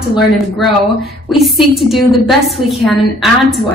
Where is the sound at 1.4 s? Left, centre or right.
Centre.